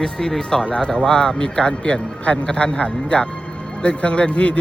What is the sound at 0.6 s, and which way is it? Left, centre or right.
Speech, left.